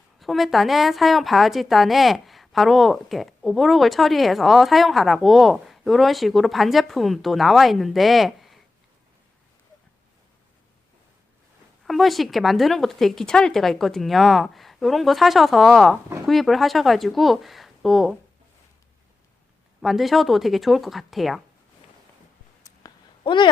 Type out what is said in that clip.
소매단에 사용 바지단에 바로 이렇게 오버록을 처리해서 사용하라고 이런 식으로 반제품도 나와 있는데 한 번씩 이렇게 만드는 것도 되게 귀찮을 때가 있거든요. 이런 거 사셔서 구입을 하셔가지고 또 만드셔도 되게 좋을 것 같아요. 오늘.